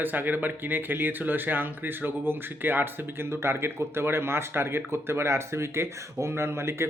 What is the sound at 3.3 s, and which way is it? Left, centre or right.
Speech, right.